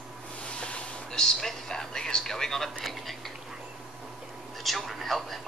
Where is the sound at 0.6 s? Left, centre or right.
Left.